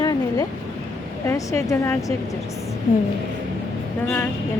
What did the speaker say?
Anneanneyle dönerciye gidiyoruz. Evet. Döner.